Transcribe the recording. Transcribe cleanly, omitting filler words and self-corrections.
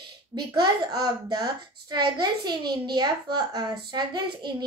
Because of the struggles in India.